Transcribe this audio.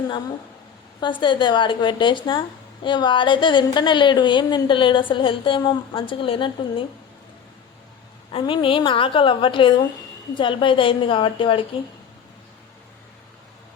తిన్నాము. ఫస్ట్ అయితే వాడికి పెట్టేసిన. ఇక వాడైతే తింటనే లేడు, ఏం తింటలేడు అసలు. హెల్త్ ఏమో మంచిగా లేనట్టుంది. I mean ఏం ఆకలి అవ్వట్లేదు, జలుబు అయితే అయింది కాబట్టి వాడికి.